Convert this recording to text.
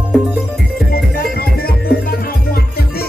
บุญบ้านเฮาพี่น้อง บุญบ้านเฮาม่วนเต็มที่